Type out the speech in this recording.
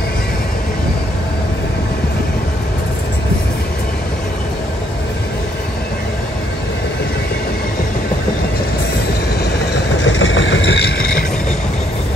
(no speech)